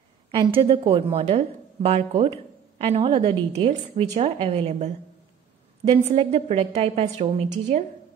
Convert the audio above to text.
Enter the code model, barcode, and all other details which are available. Then select the product type as raw material.